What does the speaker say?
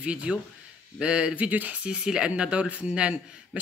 الفيديو تحسيسي، لأن دور الفنان.